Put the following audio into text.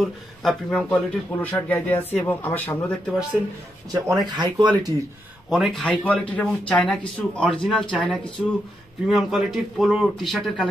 Premium কোয়ালিটির polo shirt গায়ে দিয়ে আছি এবং আমার সামনেও দেখতে পাচ্ছেন যে অনেক হাই কোয়ালিটির এবং চায়না কিছু অরিজিনাল চায়না কিছু প্রিমিয়াম কোয়ালিটির পোলো টি শার্টের।